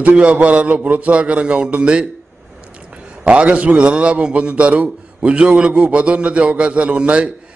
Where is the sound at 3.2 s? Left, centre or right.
Right.